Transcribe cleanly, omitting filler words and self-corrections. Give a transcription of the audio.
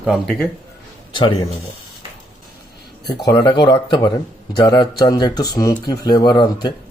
তো আমটিকে ছাড়িয়ে নেব। এই খোলাটাকেও রাখতে পারেন, যারা চান যে একটু স্মোকি ফ্লেভার আনতে।